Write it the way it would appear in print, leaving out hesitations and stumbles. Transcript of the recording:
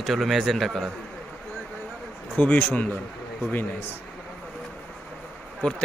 এটা হলো magenta colour, খুবই সুন্দর, খুবই নাইস।